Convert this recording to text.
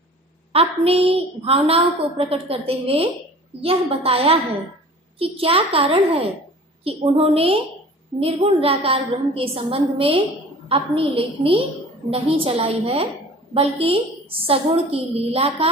अपनी भावनाओं को प्रकट करते हुए यह बताया है कि क्या कारण है कि उन्होंने निर्गुण निराकार ब्रह्म के संबंध में अपनी लेखनी नहीं चलाई है, बल्कि सगुण की लीला का।